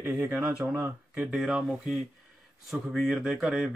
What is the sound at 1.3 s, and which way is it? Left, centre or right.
Speech, centre.